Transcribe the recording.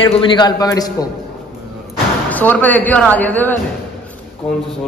मेरे को भी निकाल, पकड़ इसको। 100 रुपये दे दियो और आ दिया मैंने। कौन से 100?